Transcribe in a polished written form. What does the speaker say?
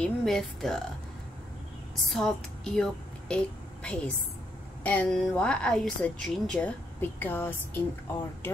With the salt yolk egg paste. And why I use a ginger? Because in order